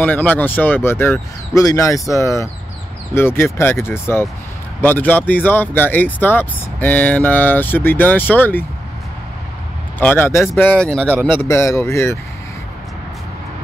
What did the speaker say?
It. I'm not gonna show it, but they're really nice little gift packages. So about to drop these off. Got 8 stops and should be done shortly. Oh, I got this bag and I got another bag over here.